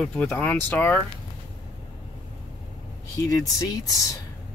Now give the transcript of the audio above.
Equipped with OnStar, heated seats.